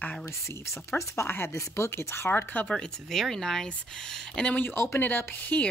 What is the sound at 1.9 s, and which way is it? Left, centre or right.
Speech, left.